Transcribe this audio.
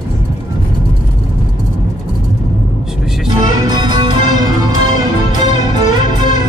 شو.